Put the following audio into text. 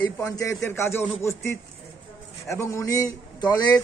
এই পঞ্চায়েতের কাজে অনুপস্থিত এবং উনি দলের।